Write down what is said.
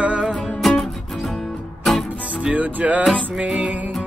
Still just me.